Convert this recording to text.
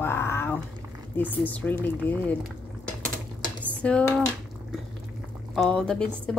Wow, this is really good. So all the vegetables.